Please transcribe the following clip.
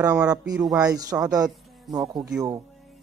हमारा पीरू भाई शहादत नॉक हो गयो।